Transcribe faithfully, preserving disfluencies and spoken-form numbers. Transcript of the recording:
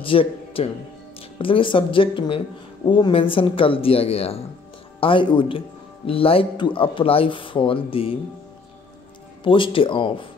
Subject मतलब ये subject में वो मेंशन कर दिया गया है, I would like to apply for the post of।